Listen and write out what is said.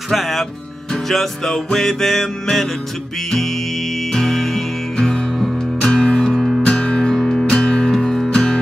Crap, just the way they're meant to be.